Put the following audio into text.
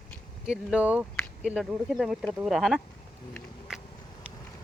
Kilo 1.5 kilometre دور آ، ہنا؟